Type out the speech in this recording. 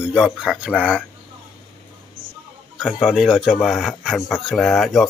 ยอดผักคะน้า ขั้นตอนนี้เราจะมาหั่นผักคะน้ายอด